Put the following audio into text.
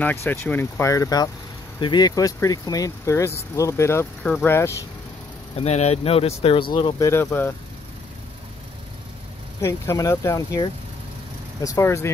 That you had inquired about. The vehicle is pretty clean. There is a little bit of curb rash, and then I noticed there was a little bit of a paint coming up down here. As far as the